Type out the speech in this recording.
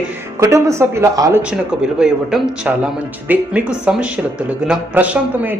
కుటుంబ సభ్యుల ఆలోచనకు విలువ ఇవ్వటం చాలా మంచిది. మీకు సమస్యలు తొలగున ప్రశాంతమైన.